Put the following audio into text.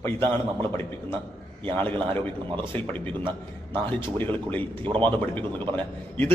അപ്പൊ ഇതാണ് നമ്മൾ പഠിപ്പിക്കുന്ന, ഈ ആളുകൾ ആരോപിക്കുന്ന, മദ്രസയിൽ പഠിപ്പിക്കുന്ന, നാല് ചുവരുകൾക്കുള്ളിൽ തീവ്രവാദം പഠിപ്പിക്കുന്നതൊക്കെ പറഞ്ഞാൽ ഇത്.